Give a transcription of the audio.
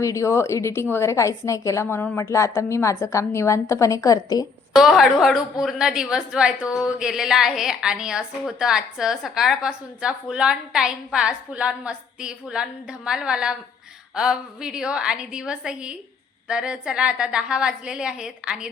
Video editing वगैरे काहीच नाही केला, म्हणून म्हटलं आता मी माझं काम निवांतपणे करते. तो हळूहळू पूर्ण दिवस जो आहे तो गेलेला आहे आणि असं होतं आजचं सकाळपासूनचा full on timepass, full on मस्ती, फुल ऑन धमालवाला व्हिडिओ आणि दिवसही. तर चला, आता 10 वाजलेले आहेत आणि.